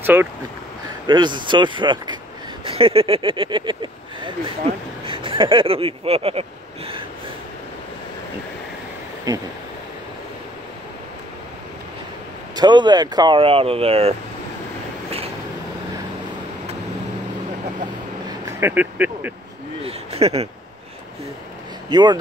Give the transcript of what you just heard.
There's a tow truck. That'd be fun. That'll be fun. Tow that car out of there. Oh, gee. You weren't.